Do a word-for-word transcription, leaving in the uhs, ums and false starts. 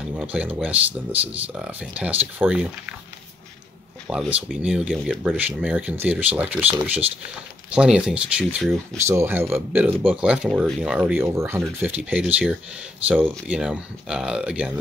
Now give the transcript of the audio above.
And you want to play in the West, then this is uh, fantastic for you. A lot of this will be new. Again, we get British and American theater selectors, so there's just plenty of things to chew through. We still have a bit of the book left, and we're you know already over a hundred fifty pages here. So you know, uh, again,